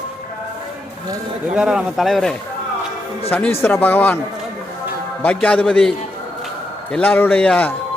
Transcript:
இருக்காரா நம்ம தலைவர் சனீஸ்வர பகவான் பாக்கியாதிபதி, எல்லாருடைய.